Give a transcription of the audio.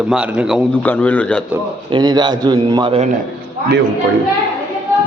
મારે હું દુકાન વહેલો જતો, એની રાહ જોઈને મારે એને બેહવું પડ્યું.